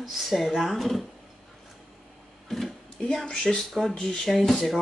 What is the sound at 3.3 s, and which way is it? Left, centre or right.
Speech, centre.